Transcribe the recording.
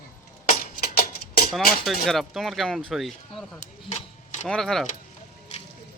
শোন, আমার শরীর খারাপ, তোমার কেমন শরীর? আমার খারাপ। তোমার খারাপ?